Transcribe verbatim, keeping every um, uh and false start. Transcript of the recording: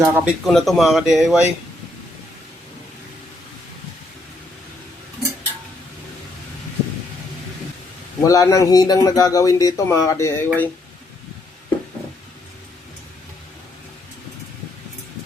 Kakabit ko na to mga ka-D I Y. Wala nang hinang na gagawin dito mga ka-D I Y.